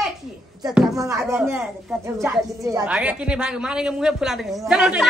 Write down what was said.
चाचा मंगा दे ने कजली चाची से। आगे कि नहीं भाग मारेंगे मुंहे फुला देंगे। चलो।